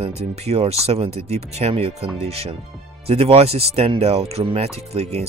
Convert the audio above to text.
In PR70 deep cameo condition. The devices stand out dramatically against